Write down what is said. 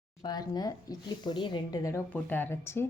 பாருங்கள், இட்லி பொடி 2 தடவை போட்டு அரைச்சி.